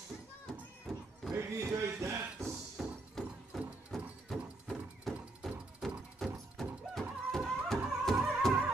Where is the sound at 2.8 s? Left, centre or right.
Centre.